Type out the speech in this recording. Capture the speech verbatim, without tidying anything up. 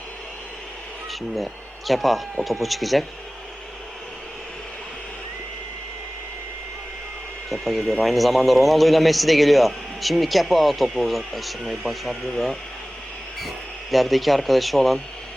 Şimdi Kepa o topu çıkacak. Kepa geliyor. Aynı zamanda Ronaldo ile Messi de geliyor. Şimdi Kepa o topu uzaklaştırmayı başardı ve ilerideki arkadaşı olan